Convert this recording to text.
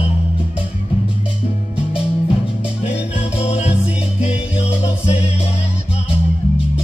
Me enamora sin que yo lo sepa.